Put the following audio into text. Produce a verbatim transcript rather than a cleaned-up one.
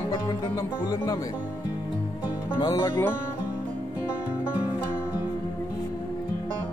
কম্পার্টমেন্টের নাম ফুলের নামে, ভালো লাগলো।